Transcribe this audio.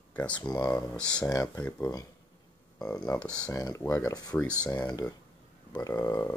Got some sandpaper, another sand. Well, I got a free sander, but